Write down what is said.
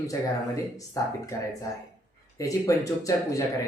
तुमच्या घरामध्ये स्थापित करायचा आहे. त्याची पंचोपचार पूजा करायची.